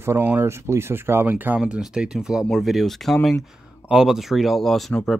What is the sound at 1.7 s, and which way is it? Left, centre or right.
Speech, centre.